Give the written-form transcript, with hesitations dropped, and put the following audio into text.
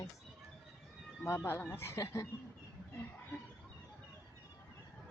Baba lang kasi.